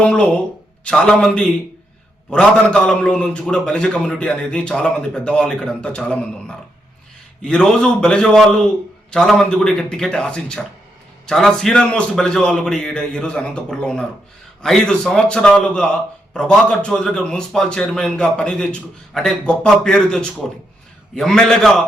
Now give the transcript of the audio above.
చాలామంది పురాతన కాలంలో నుంచి కూడా బలిజ కమ్యూనిటీ అనేది చాలామంది పెద్దవాళ్ళు ఇక్కడ అంతా చాలామంది ఉన్నారు. ఈరోజు బలిజ వాళ్ళు చాలామంది కూడా ఇక్కడ టికెట్ ఆశించారు. చాలా సీనియర్ మోస్ట్ బలిజ వాళ్ళు కూడా ఈరోజు అనంతపురంలో ఉన్నారు. 5 సంవత్సరాలుగా ప్రభాకర్ చౌదరి గారు మున్సిపల్ చైర్మన్గా పని అంటే గొప్ప పేరు తెచ్చుకొని ఎమ్మెల్యేగా.